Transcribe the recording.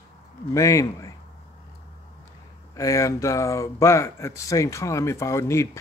mainly. And but at the same time, if I would need